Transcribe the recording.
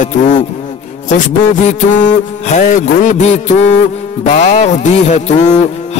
तू, खुशबू भी तू है, गुल भी तू, बाग भी है तू।